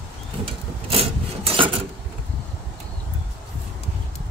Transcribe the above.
(no speech)